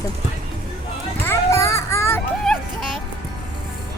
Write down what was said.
Abla, arkaya tek.